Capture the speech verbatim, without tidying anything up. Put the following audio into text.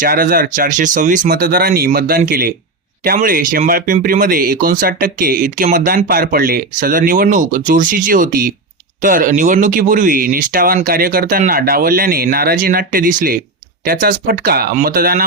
चार हजार चारशे सव्वीस मतदारांनी मतदान केले. त्यामुळे शेंबाळ पिंपरीमध्ये एकोणसाठ टक्के इतके मतदान पार पडले. सदर निवडणूक चुरशीची होती. तर निवडणुकीपूर्वी निष्ठावान कार्यकर्त्यांना डावलल्याने नाराजी नाट्य दिसले. त्याचाच फटका मतदाना.